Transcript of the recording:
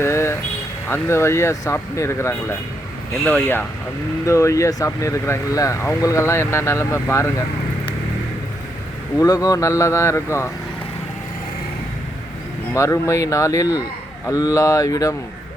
அந்த வழியாக சாப்பிட்டுன்னு இருக்கிறாங்களே, எந்த வழியா? அந்த வழியாக சாப்பிட்டுன்னு இருக்கிறாங்கல்ல, அவங்களுக்கெல்லாம் என்ன நிலைமை பாருங்கள். உலகம் நல்லா தான் இருக்கும். மறுமை நாளில் அல்லாஹ்விடம்.